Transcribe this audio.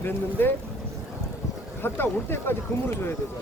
그랬는데 갔다 올 때까지 금으로 줘야 되잖아.